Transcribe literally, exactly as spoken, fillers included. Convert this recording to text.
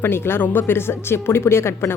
பண்ணிக்கலாம். ரொம்ப பெருசாக பொடி பொடியாக கட் பண்ண.